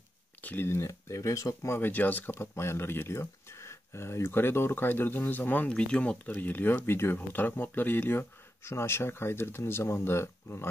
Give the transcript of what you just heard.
Kilidini devreye sokma ve cihazı kapatma ayarları geliyor. Yukarıya doğru kaydırdığınız zaman video modları geliyor. Video ve fotoğraf modları geliyor. Şunu aşağı kaydırdığınız zaman da bunun